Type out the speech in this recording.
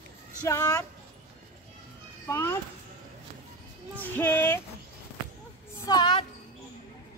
4, 5, 6, 7।